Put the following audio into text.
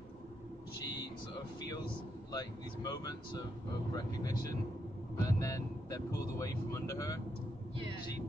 She sort of feels like these moments of recognition, and then they're pulled away from under her. Yeah. She